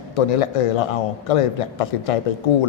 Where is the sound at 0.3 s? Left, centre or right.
Left.